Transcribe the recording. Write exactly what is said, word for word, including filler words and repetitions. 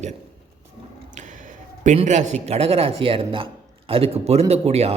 பெண் ராசி கடகராசியாக இருந்தால் அதுக்கு பொருந்தக்கூடிய.